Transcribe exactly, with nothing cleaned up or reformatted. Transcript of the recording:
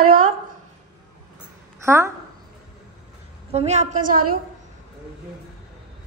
रहे हो आप? हाँ मम्मी, आप कहाँ जा रहे हो?